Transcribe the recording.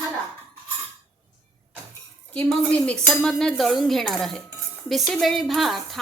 झाला की मग मी मिक्सरमधनं दळून घेणार आहे. बिसीबेळी भात.